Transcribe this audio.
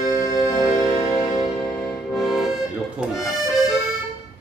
ใส่ลูกทุ่งนะครับ